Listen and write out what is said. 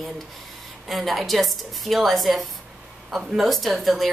And I just feel as if most of the lyrics.